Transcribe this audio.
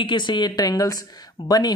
तरीके से ये ट्रायंगल्स बने।